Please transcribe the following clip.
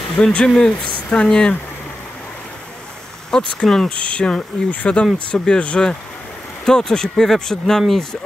Będziemy w stanie ocknąć się i uświadomić sobie, że to, co się pojawia przed nami z